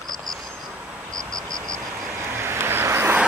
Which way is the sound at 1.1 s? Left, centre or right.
Right.